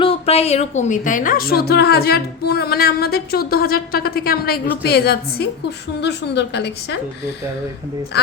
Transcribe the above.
প্রায় এরকমই, তাই না? 17,000, 15, মানে আমাদের 14,000 টাকা থেকে আমরা এগুলো পেয়ে যাচ্ছি। খুব সুন্দর সুন্দর কালেকশন। 14, 13 এখান থেকে।